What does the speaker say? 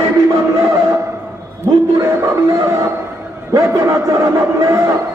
মামলা, ভুতুড়ে মামলা, ঘটনা ছাড়া মামলা।